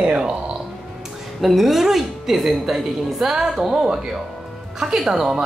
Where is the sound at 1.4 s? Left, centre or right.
Centre.